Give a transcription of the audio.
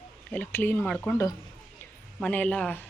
ಎಲ್ಲ ಕ್ಲೀನ್ ಮಾಡಿಕೊಂಡು ಮನೆಯೆಲ್ಲ.